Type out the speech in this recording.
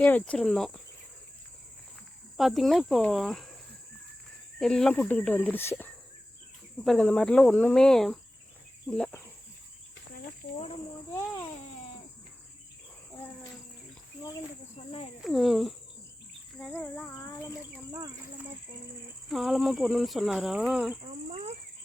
வச்சுருந்தோம். பார்த்திங்கன்னா இப்போது எல்லாம் புட்டுக்கிட்டு வந்துருச்சு. இப்போ இந்த மாதிரிலாம் ஒன்றுமே இல்லை. விதை போடும் போதே மோகன்கிட்ட சொன்னார். விதை நல்லா ஆழமாக போடணும், ஆழமாக போடணும். ஆழமாக போடணும்னு சொன்னாரா? அம்மா.